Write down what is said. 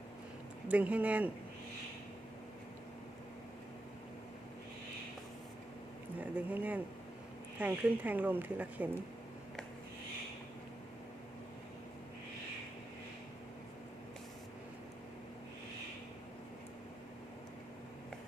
ดึงให้แน่น ดึงให้แน่น แทงขึ้นแทงลงทีละเข็ม